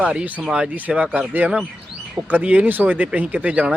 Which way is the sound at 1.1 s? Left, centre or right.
Right.